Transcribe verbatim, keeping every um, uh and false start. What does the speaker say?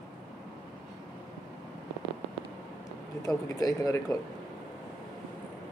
Dia tahu ke kita tengah rekod?